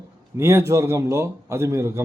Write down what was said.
నియోజకవర్గంలో అది మీరు.